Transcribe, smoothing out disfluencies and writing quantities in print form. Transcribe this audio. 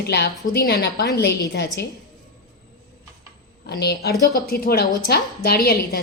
જેટલા ફુદીનાના પાન લઈ લીધા છે અને અડધો કપથી થોડા ઓછા દાળિયા લીધા.